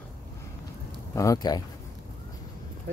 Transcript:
Okay.